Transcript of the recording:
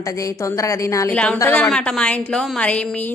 చేయి, తొందరగా తినాలి, ఇలా ఉంటదన్నమాట మా ఇంట్లో. మరి మీ.